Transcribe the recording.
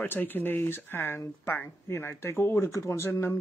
Taking these and bang, you know, they got all the good ones in them.